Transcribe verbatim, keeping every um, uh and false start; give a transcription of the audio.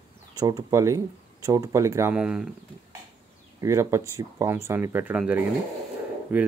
చౌటుపల్లి చౌటుపల్లి గ్రామం వీరపచ్చి ఫార్మ్స్ అని పెట్టడం జరిగింది. వీరి.